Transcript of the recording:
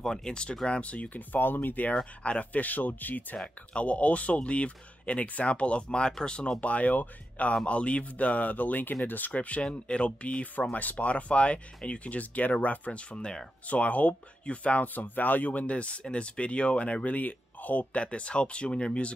On Instagram, so you can follow me there at official GTech. I will also leave an example of my personal bio. I'll leave the link in the description. It'll be from my Spotify, and you can just get a reference from there. So I hope you found some value in this video, and I really hope that this helps you in your music.